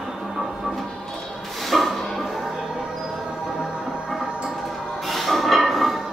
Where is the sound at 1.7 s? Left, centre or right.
Centre.